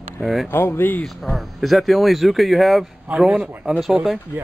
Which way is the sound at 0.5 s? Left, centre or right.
Left.